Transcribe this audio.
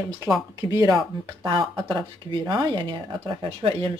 بصله كبيرة مقطعه أطراف كبيرة، يعني أطراف عشوائية.